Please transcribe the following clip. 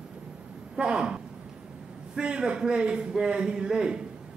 Come, see the place where he lay.